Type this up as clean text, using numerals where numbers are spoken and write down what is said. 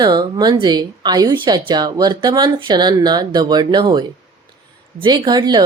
म्हणजे आयुष्याच्या वर्तमान क्षणांना दवडणं होय. जे घडलं.